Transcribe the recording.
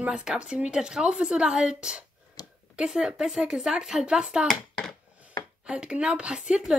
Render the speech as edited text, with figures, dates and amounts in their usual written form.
Maske abziehen, wie der drauf ist oder halt besser gesagt halt, was da halt genau passiert, Leute.